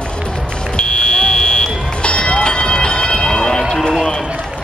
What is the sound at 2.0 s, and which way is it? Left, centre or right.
Run, left.